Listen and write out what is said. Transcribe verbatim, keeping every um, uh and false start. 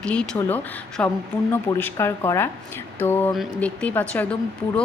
Complete হলো সম্পূর্ণ পরিষ্কার করা। তো দেখতেই পাচ্ছ একদম পুরো।